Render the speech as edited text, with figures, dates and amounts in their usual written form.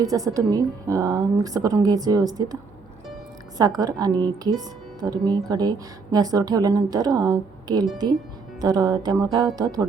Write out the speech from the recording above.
असं तुम्ही मिक्स करून घ्यायचं व्यवस्थित साखर आणि किस. तर मी इकडे गॅसवर ठेवल्यानंतर केलती, तर त्यामुळे काय होतं थोडं.